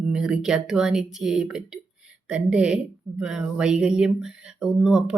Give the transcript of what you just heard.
മിറിക്ക് അധ്വാനിച്ചേ പറ്റൂ. തന്റെ വൈകല്യം ഒന്നും അപ്പോൾ.